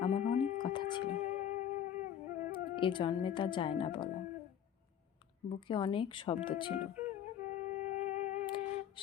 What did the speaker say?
আমার অনেক কথা ছিল, এ জন্মে তা যায় না বলা। বুকে অনেক শব্দ ছিল।